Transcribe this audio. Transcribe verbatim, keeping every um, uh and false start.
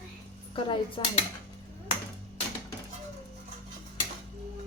करायचं आहे.